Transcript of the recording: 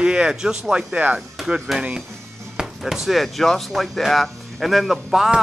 Yeah, just like that. Good, Vinny. That's it, just like that. And then the bottom.